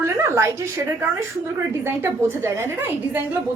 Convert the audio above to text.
না লাইটের শেডের কারণে সুন্দর করে ডিজাইনটা বোঝা যায় না, না এই ডিজাইনগুলো।